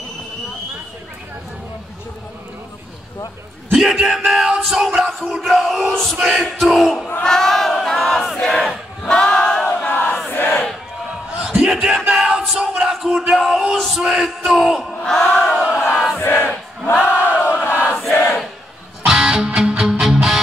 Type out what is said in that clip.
Jedeme od soumraku do úsvitu. Málo nás je, málo nás je. Jedeme od soumraku do úsvitu. Málo nás je, málo nás je.